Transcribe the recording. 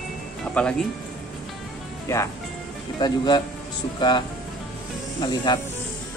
Apalagi ya, kita juga suka melihat.